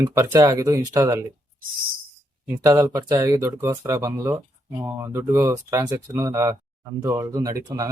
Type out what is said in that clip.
ಪರಿಚಯ ಆಗಿದ್ದು ಇನ್ಸ್ಟಾದಲ್ಲಿ. ಇನ್ಸ್ಟಾದಲ್ಲಿ ಪರಿಚಯ ಆಗಿ ದುಡ್ಡುಗೋಸ್ಕರ ಬಂದ್ಲು. ದುಡ್ಡು ಟ್ರಾನ್ಸಾಕ್ಷನ್ ನಂದು ಅವಳದು ನಡೀತು. ನಾನು.